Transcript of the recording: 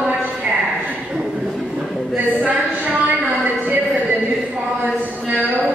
Much cash. The sunshine on the tip of the new fallen snow.